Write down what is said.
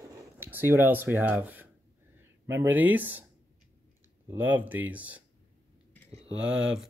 See what else we have. Remember these? Love these. Love